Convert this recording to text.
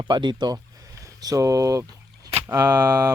Dito. So,